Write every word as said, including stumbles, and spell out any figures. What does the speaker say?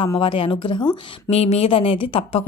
అమ్మవారి అనుగ్రహం మీ మీద అనేది తప్పకుండా.